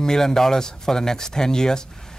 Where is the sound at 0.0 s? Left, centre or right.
Centre.